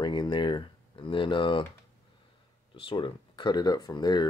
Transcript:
Ring in there, and then just sort of cut it up from there.